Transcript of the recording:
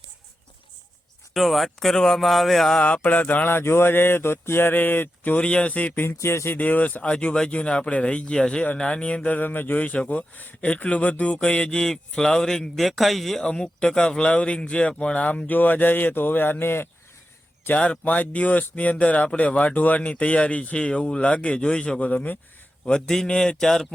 જો વાત કરવામાં આવે, આ આપણા ધાણા જોવા જઈએ તો અત્યારે 84-85 દિવસ આજુબાજુના આપણે રહી ગયા છે અને આની અંદર તમે જોઈ શકો એટલું બધું કંઈ હજી ફ્લાવરિંગ દેખાય છે, અમુક ટકા ફ્લાવરિંગ છે, પણ આમ જોવા જઈએ તો હવે આને 4-5 દિવસની અંદર આપણે વાઢવાની તૈયારી છે એવું લાગે. જોઈ શકો તમે, વધીને ચાર.